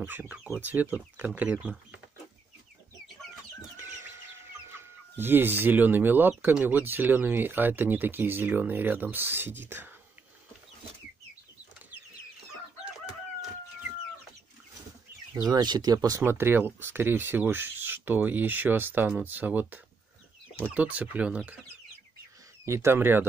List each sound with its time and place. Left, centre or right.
0.0 s speech: right
4.1 s chicken: right
6.5 s speech: right
15.4 s speech: right
16.2 s speech: right
22.7 s speech: right
22.9 s speech: right